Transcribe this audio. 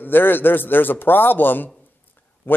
There's a problem.